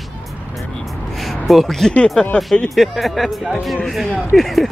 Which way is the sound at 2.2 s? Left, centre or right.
Left.